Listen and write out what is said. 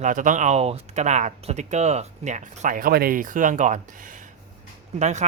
เราจะต้องเอากระดาษสติกเกอร์เนี่ยใส่เข้าไปในเครื่องก่อน ด้านข้าง